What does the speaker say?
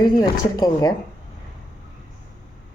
எழுதி வச்சுருக்கேங்க.